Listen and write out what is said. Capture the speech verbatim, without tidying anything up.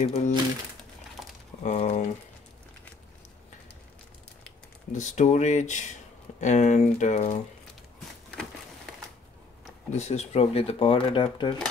Cable, um, the storage, and uh, this is probably the power adapter.